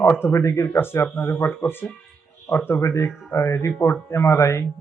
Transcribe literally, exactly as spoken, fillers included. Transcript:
অর্থোপেডিকের কাছে আপনার রেফার করছে। Orthopaedic report, MRI.